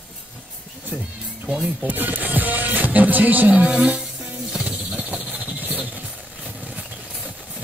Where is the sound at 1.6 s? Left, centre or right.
Right.